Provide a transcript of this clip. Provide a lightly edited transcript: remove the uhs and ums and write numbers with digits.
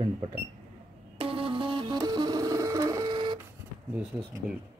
Print button. This is build.